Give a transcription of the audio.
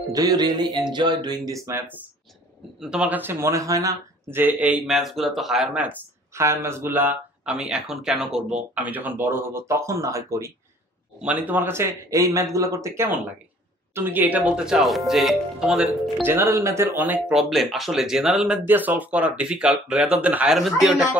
Do you really enjoy doing this maths? তোমার কাছে মনে হয় না যে এই ম্যাথসগুলো তো higher maths, higher ম্যাথসগুলা আমি এখন কেন করব, আমি যখন বড় হব তখন না হয় করি? মানে তোমার কাছে এই ম্যাথগুলো করতে কেমন লাগে? তুমি কি এটা বলতে চাও যে তোমাদের জেনারেল ম্যাথের অনেক প্রবলেম আসলে জেনারেল ম্যাথ দিয়ে সলভ করা difficult rather than higher math দিয়ে ওটা?